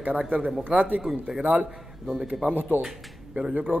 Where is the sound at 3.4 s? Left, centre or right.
Right.